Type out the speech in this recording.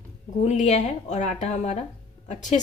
गूंद लिया है और आटा हमारा अच्छे।